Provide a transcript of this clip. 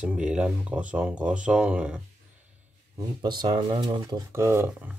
900. Ini pesanan untuk ke.